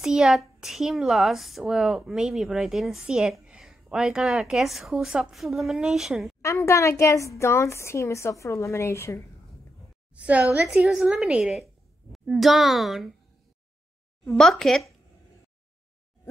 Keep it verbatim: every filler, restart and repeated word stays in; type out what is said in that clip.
See a team loss. Well, maybe, but I didn't see it. I'm gonna guess who's up for elimination. I'm gonna guess Dawn's team is up for elimination. So let's see who's eliminated. Dawn. Bucket.